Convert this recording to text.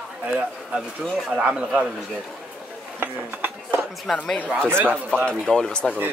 هلا أبو شو العامل غابة بالبيت. Den smager normalt. Den smager fucking dårligt. Hvad snakker du om?